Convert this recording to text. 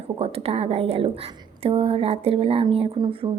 কতটা আগায় গেল। তো রাতের বেলা আমি আর কোনো।